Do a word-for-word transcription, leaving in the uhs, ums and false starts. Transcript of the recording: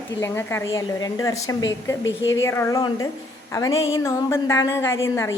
പറ്റില്ല, നിങ്ങൾക്കറിയാമല്ലോ. രണ്ട് വർഷം ബേക്ക് ബിഹേവിയർ ഉള്ളതുകൊണ്ട് അവനെ ഈ നോമ്പ് എന്താണ് കാര്യം എന്നറിയാം.